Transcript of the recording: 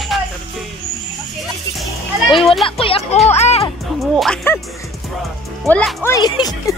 Uy, wala koy ako ah. Buwan. Wala, uy.